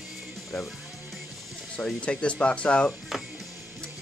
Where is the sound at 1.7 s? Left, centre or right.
Left.